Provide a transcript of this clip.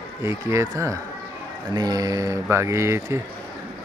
एक ये था आणि बागे ये थे।